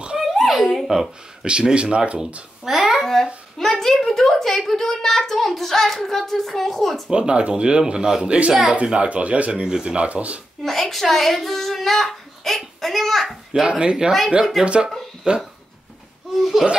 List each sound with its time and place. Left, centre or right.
0.2 s dog: centre
1.4 s speech: right
2.6 s a child's voice: centre
3.5 s a child's voice: centre
7.1 s speech: right
10.6 s a child's voice: centre
13.5 s speech: right
16.3 s a child's voice: centre